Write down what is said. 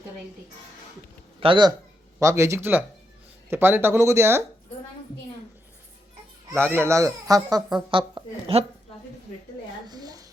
का ग, वाफ घ्यायची का तुला? ते पाणी टाकू नको ते. हा, लागलं लागलं. Half half half half half.